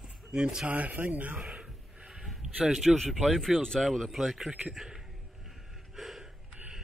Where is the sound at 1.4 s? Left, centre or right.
Right.